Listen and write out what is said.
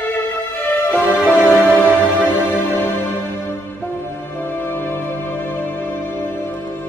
(no speech)